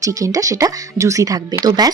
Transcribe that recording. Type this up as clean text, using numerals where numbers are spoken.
চিকেনটা সেটা জুসি থাকবে। তো ব্যাস।